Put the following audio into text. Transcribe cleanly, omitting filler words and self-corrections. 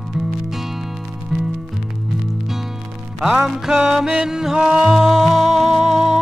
I'm coming home.